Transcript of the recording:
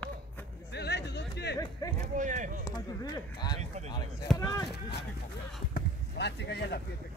Vrati ga jedan.